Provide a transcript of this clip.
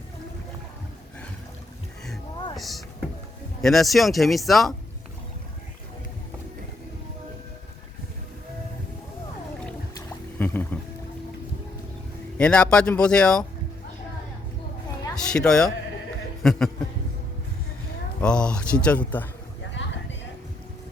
예나 수영 재밌어? 예나 아빠 좀 보세요. 싫어요? 와, 진짜 좋다.